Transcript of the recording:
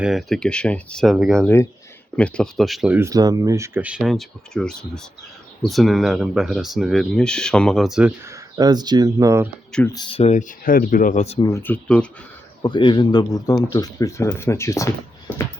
Həyəti qəşəng, səliqəli, metlaq daşla üzlənmiş, qəşəng, bax görürsünüz. Uzun illərin bəhrəsini vermiş şam ağacı, əzgil, nar, gül çiçək, hər bir ağac mövcuddur. Bax evin də buradan dörd bir tərəfinə keçib.